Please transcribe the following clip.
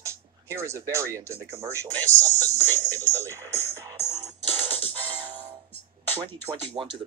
Here is a variant and a commercial. There's something big little believer. 2021 to the